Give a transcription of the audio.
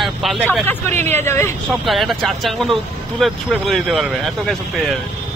পারলে সব কাজ করিয়ে নিয়ে যাবে, সব কাজ, একটা চার চাকা কোনো তুলে ছুঁড়ে ফেলে দিতে পারবে, এত কাজ পেয়ে যাবে।